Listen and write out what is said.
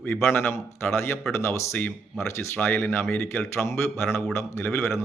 വിപണനം തടയപ്പെടുന്ന അവസ്ഥയും മറിച്ച് ഇസ്രായേലിന് അമേരിക്കയിൽ ട്രംപ് ഭരണകൂടം നിലവിൽ വരുന്ന.